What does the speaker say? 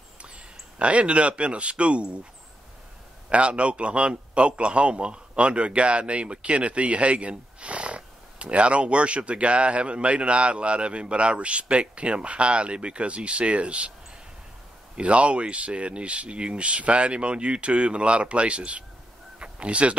I ended up in a school out in Oklahoma under a guy named Kenneth E. Hagin. I don't worship the guy. I haven't made an idol out of him, but I respect him highly because he says, he's always said, and you can find him on YouTube and a lot of places. He says,